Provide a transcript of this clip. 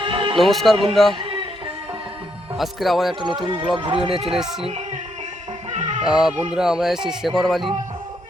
নমস্কার বন্ধুরা, আজকের আবার একটা নতুন ব্লগ ভিডিও নিয়ে চলে এসেছি। বন্ধুরা, আমরা এসেছি শেখরবালি।